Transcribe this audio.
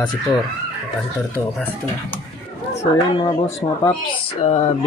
Capacitor. Capacitor to, capacitor. So yun mga boss, mga paps,